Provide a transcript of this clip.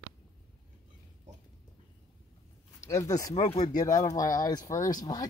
If the smoke would get out of my eyes first, my